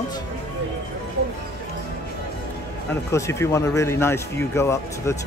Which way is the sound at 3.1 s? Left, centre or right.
Centre.